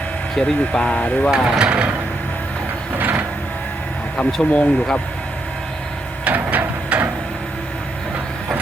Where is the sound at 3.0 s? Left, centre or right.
Right.